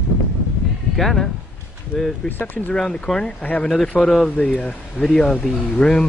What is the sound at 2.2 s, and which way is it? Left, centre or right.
Speech, left.